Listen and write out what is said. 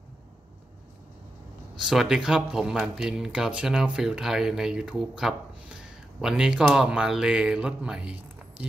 สวัสดีครับ ผมหมานพินกับ Channel ฟิลไทยใน YouTube ครับ วันนี้ก็มาเลรถใหม่